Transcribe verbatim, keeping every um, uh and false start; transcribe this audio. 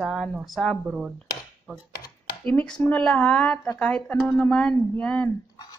Sa ano, sa abroad. Pag, i-mix mo na lahat, kahit ano naman, yan.